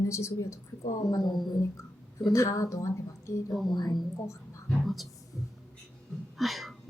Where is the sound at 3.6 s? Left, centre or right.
Left.